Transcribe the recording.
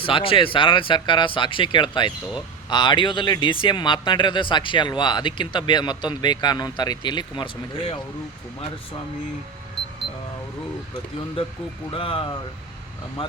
ಸಾಕ್ಷಿ ಸರ್ಕಾರ ಸಾಕ್ಷಿ ಕೇಳ್ತಾ ಇತ್ತು. ಆ ಆಡಿಯೋದಲ್ಲಿ DCM ಮಾತನಾಡಿರೋದೇ ಸಾಕ್ಷಿ ಅಲ್ವಾ? ಅದಕ್ಕಿಂತ ಮತ್ತೊಂದು ಬೇಕಾ ಅನ್ನುವಂಥ ರೀತಿಯಲ್ಲಿ ಕುಮಾರಸ್ವಾಮಿ ಅಂದರೆ ಅವರು ಕುಮಾರಸ್ವಾಮಿ ಅವರು ಪ್ರತಿಯೊಂದಕ್ಕೂ ಕೂಡ.